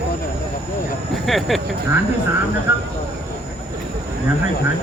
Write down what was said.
ฐานที่3นะครับ เดี๋ยวให้ฐาน